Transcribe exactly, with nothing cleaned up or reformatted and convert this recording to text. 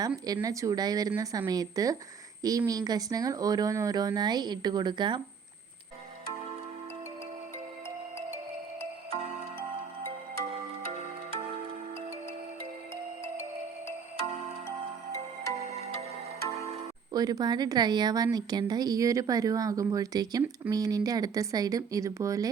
എണ്ണ ചൂടായി വരുന്ന സമയത്ത് ഈ മീൻ കഷ്ണങ്ങൾ ഓരോന്നോരോന്നായി ഇട്ട് കൊടുക്കാം. ഒരുപാട് ഡ്രൈ ആവാൻ നിൽക്കേണ്ട. ഈ ഒരു പരുവമാകുമ്പോഴത്തേക്കും മീനിന്റെ അടുത്ത സൈഡും ഇതുപോലെ.